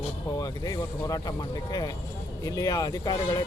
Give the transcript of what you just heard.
ಉದ್ಭವವಾಗಿದೆ. ಇವತ್ತು ಹೋರಾಟ ಮಾಡಲಿಕ್ಕೆ ಇಲ್ಲಿಯ ಅಧಿಕಾರಿಗಳೇ.